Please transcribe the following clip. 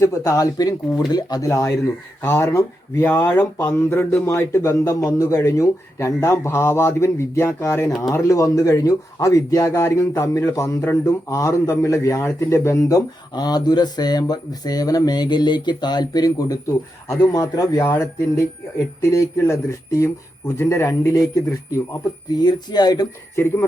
താല്പര്യം കൂടുതൽ അതിലായിരുന്നു. കാരണം വ്യാഴം 12ഉമായിട്ട് ബന്ധം വന്നു കഴിഞ്ഞു. രണ്ടാം ഭാവാധിപൻ വിദ്യാകാരകൻ 6-ൽ വന്നു കഴിഞ്ഞു. ആ വിദ്യാകാരകനും തമ്മിലുള്ള 12ഉം 6ഉം തമ്മിലുള്ള വ്യാഴത്തിന്റെ ബന്ധം ആതുര സേവന മേഖലയിലേക്ക് താല്പര്യം കൊടുത്തു. അതുമാത്രം വ്യാഴത്തിന്റെ 8ലേക്കുള്ള ദൃഷ്ടിയും കുജന്റെ 2ലേക്ക് ദൃഷ്ടിയും. അപ്പൊ തീർച്ചയായിട്ടും ശരിക്കും.